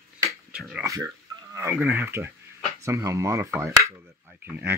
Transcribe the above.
Turn it off here. I'm going to have to somehow modify it so that I can